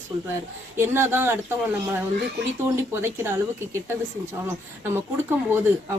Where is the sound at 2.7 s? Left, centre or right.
Centre.